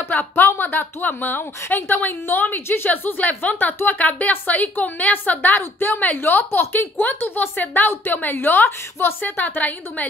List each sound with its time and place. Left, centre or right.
0.1 s a woman's voice: left